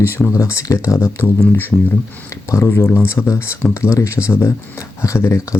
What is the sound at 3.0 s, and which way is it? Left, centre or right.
Speech, left.